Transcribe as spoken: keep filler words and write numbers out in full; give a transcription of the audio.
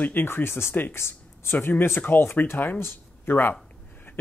Increase the stakes. So if you miss a call three times, you're out.